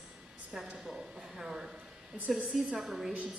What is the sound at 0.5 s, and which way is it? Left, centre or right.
A woman's voice, centre.